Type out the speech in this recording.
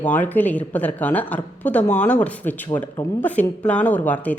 வாழ்க்கையில் இருப்பதற்கான அற்புதமான ஒரு ஸ்விட்ச் வேர்டு. ரொம்ப சிம்பிளான ஒரு வார்த்தை.